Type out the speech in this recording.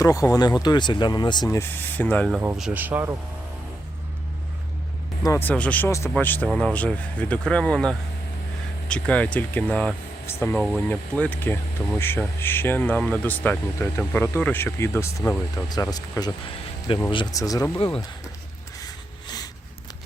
Трохи вони готуються для нанесення фінального вже шару. Ну, а це вже шоста, бачите, вона вже відокремлена. Чекає тільки на встановлення плитки, тому що ще нам недостатньо тої температури, щоб її довстановити. От зараз покажу, де ми вже це зробили.